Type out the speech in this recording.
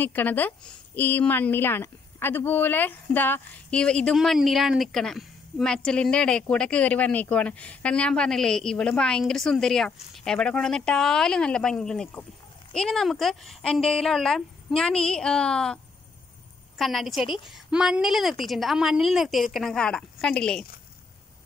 നിൽക്കണത് ഈ മണ്ണിലാണ്. അതുപോലെ ദാ ഇതും മണ്ണിലാണ് നിൽക്കണത്. മെറ്റലിന്റെ ഇടയിൽ കൂടെ കയറി വന്നേക്കുവാണ്. കാരണം ഞാൻ പറഞ്ഞില്ലേ, ഇവള് ഭയങ്കര സുന്ദരിയാണ്, എവിടെ കൊണ്ടുവന്നിട്ടാലും നല്ല ഭംഗിയിൽ നിൽക്കും. ഇനി നമുക്ക് എന്റെ കയ്യിലുള്ള ഞാൻ ഈ കണ്ണാടി ചെടി മണ്ണിൽ നിർത്തിയിട്ടുണ്ട്. ആ മണ്ണിൽ നിർത്തിയിരിക്കണ കാണാം, കണ്ടില്ലേ?